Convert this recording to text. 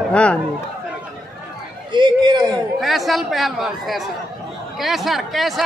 हाँ जी। ये केरा है? फैसल पहलवान, फैसल। कैसर, कैसर।